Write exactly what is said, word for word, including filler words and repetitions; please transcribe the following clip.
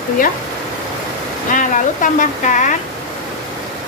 Itu ya. Nah, lalu tambahkan.